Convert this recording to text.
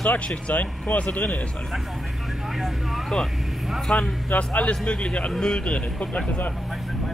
Tragschicht sein. Guck mal, was da drin ist. Guck mal, Pfannen, da ist alles Mögliche an Müll drin. Guckt euch das an.